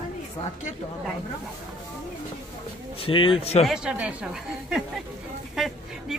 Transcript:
Slatke to, dobro. Cica. Dešao, dešao.